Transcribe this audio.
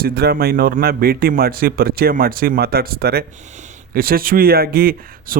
ಸಿದ್ದರಾಮಯ್ಯನವ್ರನ್ನ ಭೇಟಿ ಮಾಡಿಸಿ, ಪರಿಚಯ ಮಾಡಿಸಿ ಮಾತಾಡಿಸ್ತಾರೆ. ಯಶಸ್ವಿಯಾಗಿ.